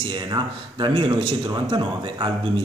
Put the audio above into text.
Siena dal 1999 al